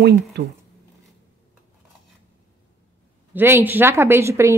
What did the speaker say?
Muito. Gente, já acabei de preencher.